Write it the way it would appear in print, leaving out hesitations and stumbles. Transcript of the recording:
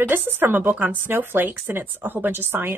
This is from a book on snowflakes, and it's a whole bunch of science.